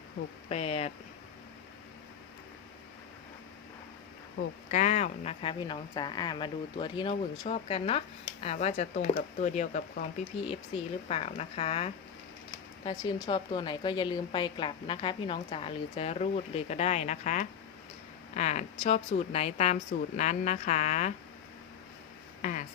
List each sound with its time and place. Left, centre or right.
0.4 s speech: left
4.7 s speech: left
11.1 s speech: left
22.4 s speech: left